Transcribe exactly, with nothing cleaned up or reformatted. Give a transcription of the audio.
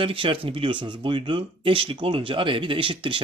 İşaretini biliyorsunuz, buydu. Eşlik olunca araya bir de eşittir.